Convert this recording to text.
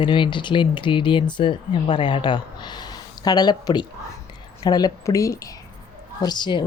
അതിന് വേണ്ടിയിട്ടുള്ള ഇൻഗ്രീഡിയൻസ് ഞാൻ പറയാം കേട്ടോ. കടലപ്പൊടി കുറച്ച്.